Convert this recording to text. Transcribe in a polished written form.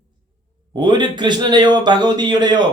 ഒരു കൃഷ്ണനെയോ ഭഗവതിയുടെയോ